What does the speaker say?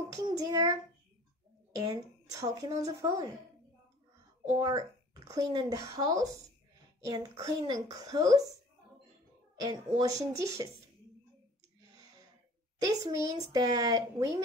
Cooking dinner and talking on the phone, or cleaning the house and cleaning clothes and washing dishes. This means that women